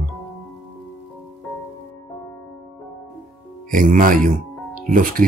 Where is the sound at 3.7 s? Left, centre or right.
Right.